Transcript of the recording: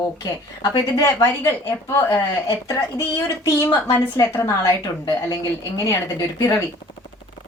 Okay, അപ്പൊ ഇതിന്റെ വരികൾ എപ്പോ എത്ര, ഇത് ഈ ഒരു തീം മനസ്സിൽ എത്ര നാളായിട്ടുണ്ട്, അല്ലെങ്കിൽ എങ്ങനെയാണ് ഇതിന്റെ ഒരു പിറവി?